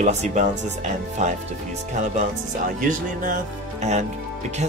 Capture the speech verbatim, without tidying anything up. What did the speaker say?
Glossy balances and five diffuse color balances are usually enough, and because